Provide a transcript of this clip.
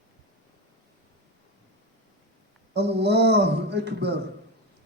Allahu Ekber.